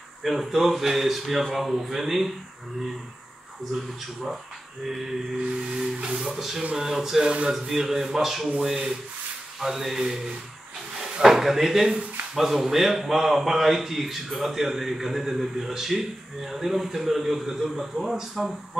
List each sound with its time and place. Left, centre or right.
0.2 s speech: centre
5.7 s music: right
6.2 s a man's voice: centre